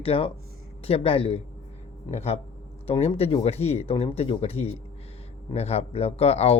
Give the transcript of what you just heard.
แล้วเทียบได้เลย นะครับ ตรงนี้มันจะอยู่กับที่ ตรงนี้มันจะอยู่กับที่ นะครับ แล้วก็เอา